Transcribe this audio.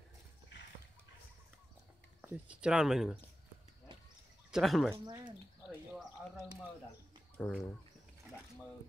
ច្រើនមែនហ្នឹងច្រើនមែន អត់យកឲ្យរើមើលតា អឺ ដាក់មើល។